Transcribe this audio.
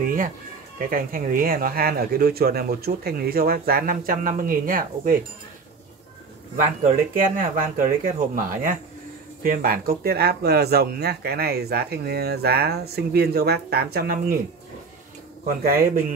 Lý nhá. Cái cành thanh lý này nó han ở cái đuôi chuột này một chút, thanh lý cho bác giá 550.000 nhá. Ok. Van Cricket nhá, van Cricket hộp mở nhá. Phiên bản cốc tiết áp rồng nhá. Cái này giá sinh viên cho bác 850.000. Còn cái bình.